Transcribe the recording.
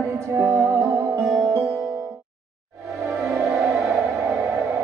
জল।